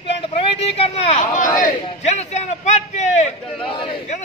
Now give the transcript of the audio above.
Plant ప్రైవేటీకరణ, Janasena party.